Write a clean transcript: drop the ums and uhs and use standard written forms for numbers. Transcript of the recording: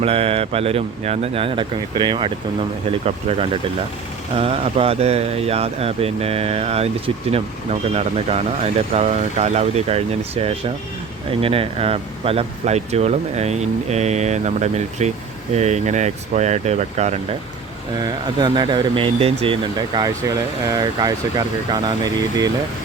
നമ്മൾ പലരും, ഞാനടക്കം ഇത്രയും അടുത്തൊന്നും ഹെലികോപ്റ്റർ കണ്ടിട്ടില്ല. അപ്പോൾ അത് പിന്നെ അതിന്റെ ചുറ്റിനും നമുക്ക് നടന്ന് കാണാം. അതിന്റെ കാലാവധി കഴിഞ്ഞതിന് ശേഷം ഇങ്ങനെ പല ഫ്ലൈറ്റുകളും നമ്മുടെ മിലിറ്ററി ഇങ്ങനെ എക്സ്പോ ആയിട്ട് വെക്കാറുണ്ട്. അത് നന്നായിട്ട് അവർ മെയിൻറ്റെയിൻ ചെയ്യുന്നുണ്ട്. കാഴ്ചക്കാർക്ക് കാണാവുന്ന രീതിയിൽ.